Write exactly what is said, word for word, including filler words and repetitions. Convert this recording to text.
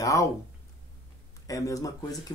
É a mesma coisa que